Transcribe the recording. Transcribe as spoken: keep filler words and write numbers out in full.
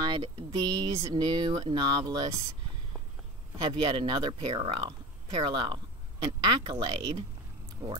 These new novelists have yet another parallel, parallel, an accolade, or